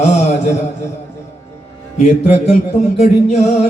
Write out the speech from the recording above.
എത്ര കൽപ്പം കഴിഞ്ഞാൽ.